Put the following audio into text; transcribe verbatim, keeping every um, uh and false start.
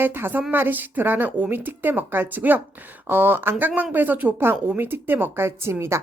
다섯 마리씩 들어가는 오미 특대 먹갈치고요. 어, 안강망부에서 조업한 오미 특대 먹갈치입니다.